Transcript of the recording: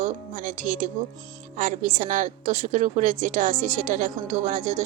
মানে ধুয়ে দেবো। আর বিছানার তোষকের উপরে যেটা আছে সেটার এখন ধোবো না, যেহেতু।